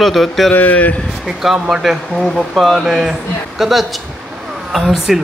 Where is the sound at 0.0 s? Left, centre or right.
Centre.